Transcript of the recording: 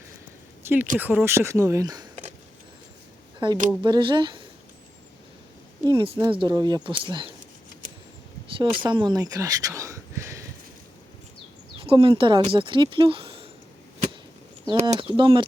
Тільки хороших новин. Хай Бог береже і міцне здоров'я после. Всього самого найкращого. В коментарях закріплю номер.